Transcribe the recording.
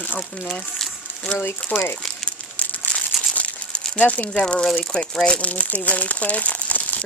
Open this really quick. Nothing's ever really quick, right? When we say really quick.